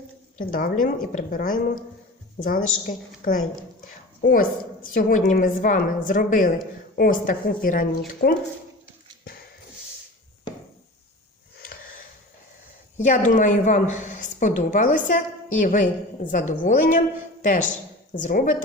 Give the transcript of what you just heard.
Придавлюємо і прибираємо залишки клею. Ось сьогодні ми з вами зробили ось таку пірамідку. Я думаю, вам сподобалося і ви з задоволенням теж зробите.